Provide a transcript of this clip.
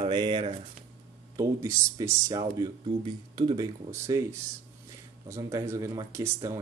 Galera toda especial do YouTube, tudo bem com vocês? Nós vamos estar resolvendo uma questão.